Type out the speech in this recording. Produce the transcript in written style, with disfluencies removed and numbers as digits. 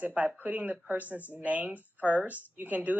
By putting the person's name first. You can do